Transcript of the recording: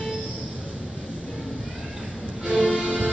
(no speech)